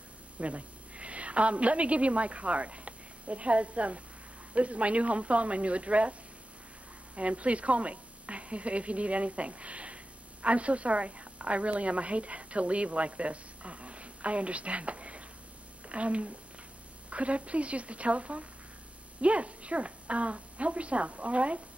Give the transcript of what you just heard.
Really. Let me give you my card. It has, this is my new home phone, my new address. And please call me if you need anything. I'm so sorry. I really am. I hate to leave like this. I understand. Could I please use the telephone? Yes, sure. Help yourself, all right?